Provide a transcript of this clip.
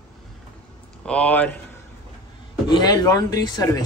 और ये है लॉन्ड्री सर्विस।